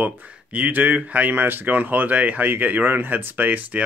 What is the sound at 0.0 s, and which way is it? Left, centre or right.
Speech, right.